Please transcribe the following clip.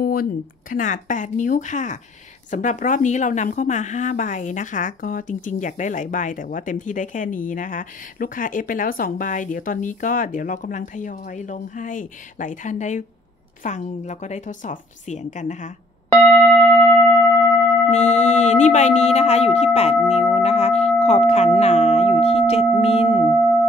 นขนาด 8 นิ้วค่ะสำหรับรอบนี้เรานำเข้ามา 5 ใบนะคะ ก็จริงๆ อยากได้หลายใบ แต่ว่าเต็มที่ได้แค่นี้นะคะ ลูกค้า F ไปแล้ว 2 ใบ เดี๋ยวตอนนี้ก็เดี๋ยวเรากำลังทยอยลงให้หลายท่านได้ ฟังแล้วก็ได้ทดสอบเสียงกันนะคะ นี่ใบนี้นะคะอยู่ที่ 8 นิ้วนะคะ ขอบขันหนาอยู่ที่ 7 มิล